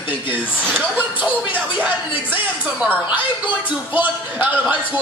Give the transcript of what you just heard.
Think is, no one told me that we had an exam tomorrow. I am going to flunk out of high school.